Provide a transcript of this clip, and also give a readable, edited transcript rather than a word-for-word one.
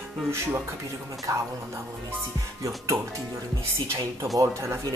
Non riuscivo a capire come cavolo andavano messi, li ho tolti, li ho rimessi 100 volte, alla fine.